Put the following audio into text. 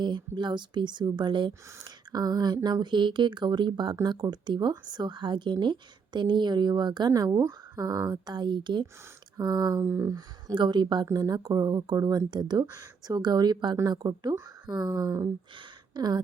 Blouse piece, ಬಳೆ, ನಾವು ಹೇಗೆ ಗೌರಿ ಬಾಗಿನ ಕೊಡ್ತೀವೋ ಸೊ ಹಾಗೆಯೇ ತೆನೆ ಎರೆಯುವಾಗ ನಾವು ತಾಯಿಗೆ ಗೌರಿ ಬಾಗಿನನ ಕೊಡುವಂಥದ್ದು. ಸೊ ಗೌರಿ ಬಾಗಿನ ಕೊಟ್ಟು.